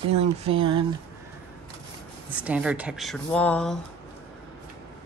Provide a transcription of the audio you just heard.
Ceiling fan, the standard textured wall.